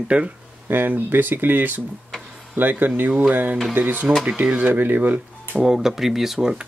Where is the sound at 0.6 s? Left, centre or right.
Right.